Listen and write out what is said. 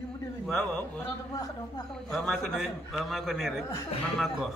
Waaw, maa ko ne, waaw, maa ko ne rek, man maa ko wax.